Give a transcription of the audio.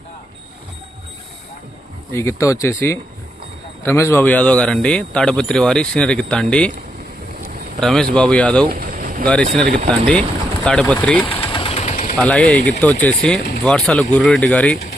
ఈ గిత్త వచ్చేసి రమేష్ బాబు యాదవ్ గారండి, తాడిపత్రి వారి సీనియర్ గిత్త అండి. రమేష్ బాబు యాదవ్ గారి సీనియర్ గిత్త అండి, తాడిపత్రి. అలాగే ఈ గిత్త వచ్చేసి ద్వార్సాల గురురెడ్డి గారి.